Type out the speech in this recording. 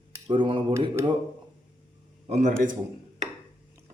കുരുമുളക് പൊടി ഒരു 1.5 ടീസ്പൂൺ.